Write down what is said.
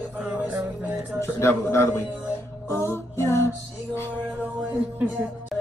Oh, that wasn't it. The other way. Oh, yeah.